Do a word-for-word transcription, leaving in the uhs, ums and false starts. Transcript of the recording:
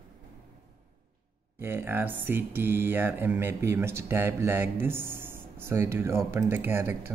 A R C T E R M A P. You must type like this, so it will open the character.